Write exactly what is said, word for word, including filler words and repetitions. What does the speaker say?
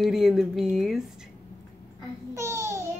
Beauty and the Beast.